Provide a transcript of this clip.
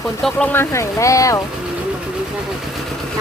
ฝนตกลงมาให้แล้ว